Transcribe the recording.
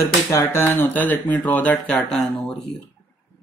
पे कैटायन होता है। Let me draw that cation over here.